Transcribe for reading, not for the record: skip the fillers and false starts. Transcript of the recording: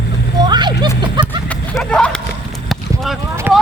โอ้ย